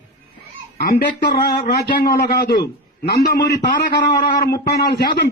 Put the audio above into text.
అంబేద్కర్ రాజ్యాంగంలో కాదు, నందమూరి తారక రామారావు గారు 34%